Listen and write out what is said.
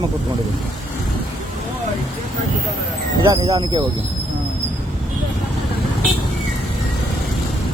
ಕೂತ್ಕೊಂಡಿದ್ದೀನಿ. ನಿಧಾನಕ್ಕೆ ಹೋಗಿ.